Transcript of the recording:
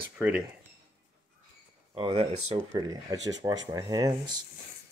It's pretty. Oh, that is so pretty. I just washed my hands.